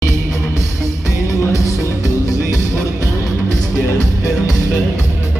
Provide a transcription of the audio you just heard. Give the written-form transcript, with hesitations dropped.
Tengo asuntos importantes que atender.